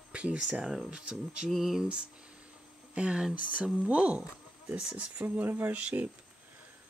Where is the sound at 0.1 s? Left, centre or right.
Right.